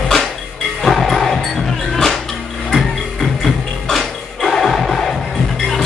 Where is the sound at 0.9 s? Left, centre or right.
Centre.